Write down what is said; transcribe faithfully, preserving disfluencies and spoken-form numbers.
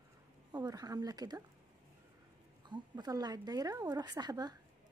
وبروح عامله كده اهو، بطلع الدايرة وأروح سحبه.